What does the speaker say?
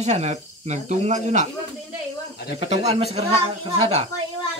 Siya nagtunga yun na. Nagpatungan mas karsada.